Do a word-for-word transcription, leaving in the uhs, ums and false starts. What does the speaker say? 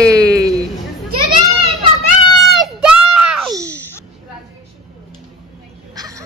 Today is the best day!